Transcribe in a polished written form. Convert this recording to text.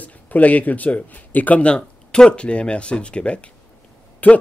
Pour l'agriculture. Et comme dans toutes les MRC du Québec, toutes.